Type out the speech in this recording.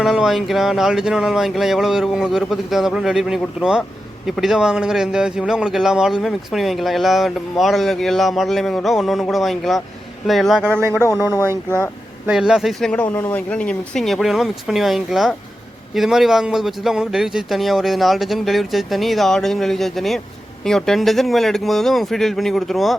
வேணாலும் வாங்கிக்கலாம், 4 டஜன் வேணாலும் வாங்கிக்கலாம். எவ்வளோ உங்களுக்கு விருப்பத்துக்கு தகுந்தாப்புல ரெடி பண்ணி கொடுத்துருவோம். இப்படி தான் வாங்கணுங்கிற எந்த அவசியம் இல்லை. உங்களுக்கு எல்லா மாடலுமே மிக்ஸ் பண்ணி வாங்கிக்கலாம். எல்லா மாடல்லையுமே கூட ஒன்று ஒன்று கூட வாங்கிக்கலாம். இல்லை எல்லா கலர்லேயும் கூட ஒன்று ஒன்று வாங்கிக்கலாம். இல்லை எல்லா சைஸ்லேயும் கூட ஒன்று ஒன்று வாங்கிக்கலாம். நீங்கள் மிக்சிங் எப்படி வேணுமோ மிக்ஸ் பண்ணி வாங்கிக்கலாம். இது மாதிரி வாங்கும்போது பட்சத்தில் உங்களுக்கு டெலிவரி சார்ஜ் தனியாக வரும். இது 4 dozen delivery charge தனி, இது 6 dozen delivery charge தனி. நீங்கள் ஒரு 10 டஜனுக்கு மேலே எடுக்கும்போது வந்து உங்களுக்கு ஃப்ரீ டெலிவரி பண்ணி கொடுத்துருவோம்.